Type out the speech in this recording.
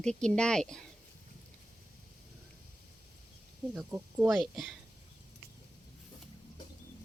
ที่กินได้ นี่ก็กล้วย